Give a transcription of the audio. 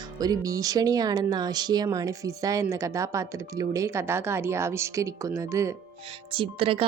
ഒരു ഭീഷണിയാണെന്ന ആശയമാണ് ഫിസ എന്ന കഥാപാത്രത്തിലൂടെ കഥാകാരി ആവിഷ്കരിക്കുന്നത്. ചിത്രകാരി.